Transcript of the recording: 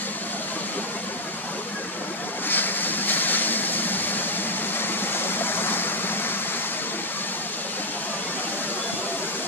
(no speech)